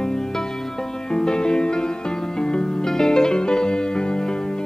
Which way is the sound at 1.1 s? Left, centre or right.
Left.